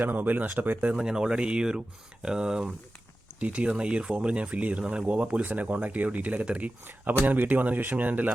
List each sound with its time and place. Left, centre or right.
0.0 s speech: right
0.9 s speech: centre